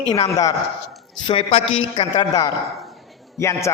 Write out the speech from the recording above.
इनामदार, स्वयंपाकी कंत्राटदार यांचा.